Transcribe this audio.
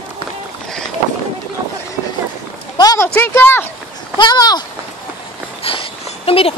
¡Vamos, chicas! ¡Vamos! No mires.